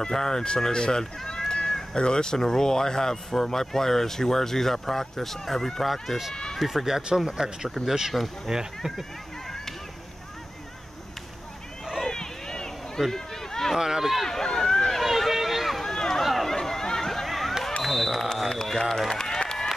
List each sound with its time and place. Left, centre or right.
0.0 s speech: centre
1.5 s cat: centre
2.0 s speech: left; by 6.1 s centre
6.3 s speech: centre
6.6 s speech: centre
11.8 s a sound: centre
12.1 s run: centre
13.7 s speech: centre
14.1 s run: centre
15.0 s run: centre
15.9 s run: centre
16.4 s a sound: centre
19.0 s run: centre
19.4 s a sound: centre